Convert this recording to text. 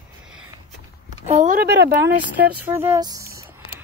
A little bit of bonus tips for this.